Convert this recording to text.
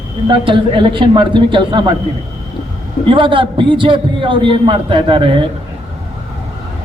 ಇಂದ ಎಲೆಕ್ಷನ್ ಮಾಡ್ತೀವಿ, ಕೆಲಸ ಮಾಡ್ತೀವಿ. ಇವಾಗ ಬಿಜೆಪಿ ಅವ್ರು ಏನ್ ಮಾಡ್ತಾ ಇದ್ದಾರೆ?